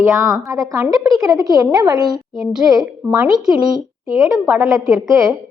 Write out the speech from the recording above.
அதை கண்டுபிடிக்கிறதுக்கு என்ன வழி என்று மணிக்கிளி தேடும் படலத்திற்கு.